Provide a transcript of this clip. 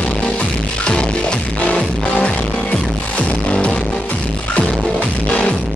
(no speech)